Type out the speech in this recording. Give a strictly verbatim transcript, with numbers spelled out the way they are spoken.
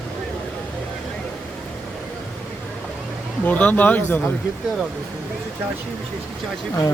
Buradan daha güzel. Hareketli herhalde. Burası çarşıymış, eski çarşıymış. Evet.